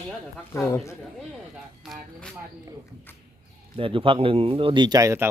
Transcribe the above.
เยอะเดี๋ยวซักผ้าเสร็จแล้วเดี๋ยวเอ๊ะจะมาดีไม่มาดีอยู่ แดดอยู่พักหนึ่งก็ดีใจแต่ต่าง